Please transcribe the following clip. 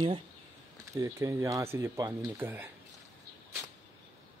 है, देखें यहाँ से ये पानी निकल रहा है।